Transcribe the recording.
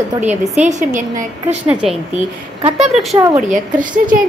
விசேஷம் என்ன? கிருஷ்ண ஜெயந்தி. கத்தவிருக்ஷாவுடைய கிருஷ்ண ஜெயந்தி.